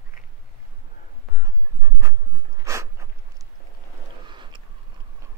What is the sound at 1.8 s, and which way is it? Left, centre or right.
Writing, centre.